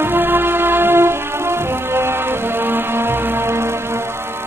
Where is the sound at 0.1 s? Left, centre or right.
Right.